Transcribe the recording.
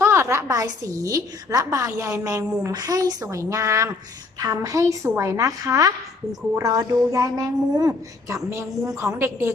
ก็ระบายสีระบายใยแมงมุมให้สวยงามทำให้สวยนะคะ คุณครูรอดูใยแมงมุมกับแมงมุมของเด็กๆ